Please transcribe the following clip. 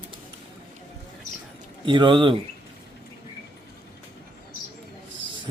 ఈరోజు.